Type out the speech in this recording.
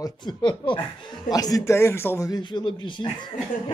Als die tegenstander dit filmpje ziet.